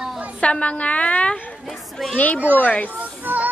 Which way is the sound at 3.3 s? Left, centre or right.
Right.